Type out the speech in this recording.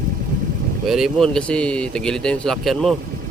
Kuya Raymond, kasi tagilid na yung sasakyan mo.